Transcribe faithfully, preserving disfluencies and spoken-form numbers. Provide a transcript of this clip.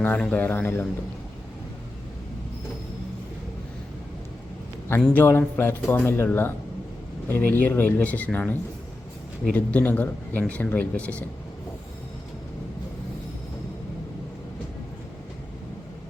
ഇറങ്ങാനും കയറാനെല്ലാം ഉണ്ട്. അഞ്ചോളം പ്ലാറ്റ്ഫോമിലുള്ള ഒരു വലിയൊരു റെയിൽവേ സ്റ്റേഷനാണ് വിരുദുനഗർ junction railway station.